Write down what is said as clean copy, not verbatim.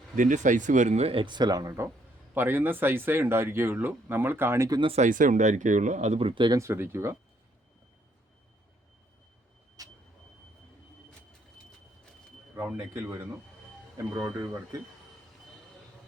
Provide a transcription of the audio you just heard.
ഇതിന്റെ സൈസ് വരുന്നത് XL ആണ് കേട്ടോ. പറയുന്ന സൈസേ ഉണ്ടായിരിക്കുകയുള്ളൂ, നമ്മൾ കാണിക്കുന്ന സൈസേ ഉണ്ടായിരിക്കുകയുള്ളൂ. അത് പ്രത്യേകം ശ്രദ്ധിക്കുക. റൗണ്ട് നെക്കിൽ വരുന്നു, എംബ്രോയ്ഡറി വർക്കിൽ.